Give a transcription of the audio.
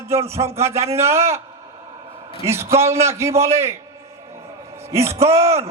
জন সংখ্যা জানি না, ইসকল না কি বলে, ইসকন।